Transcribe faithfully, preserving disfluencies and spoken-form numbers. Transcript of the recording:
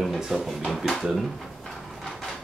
Myself from being bitten.